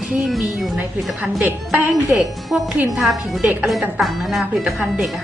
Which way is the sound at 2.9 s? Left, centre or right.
Centre.